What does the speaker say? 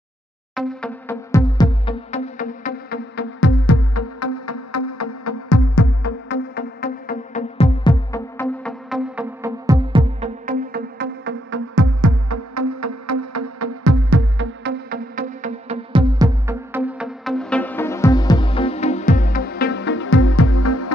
(no speech)